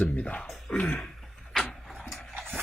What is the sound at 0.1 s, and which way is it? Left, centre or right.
Speech, left.